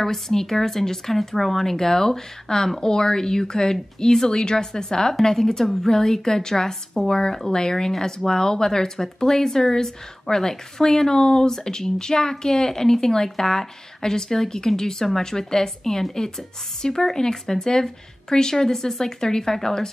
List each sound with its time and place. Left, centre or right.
0.0 s speech: centre